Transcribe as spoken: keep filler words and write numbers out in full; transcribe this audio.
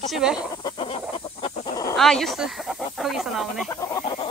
집에? 아, 유스. 거기서 나오네.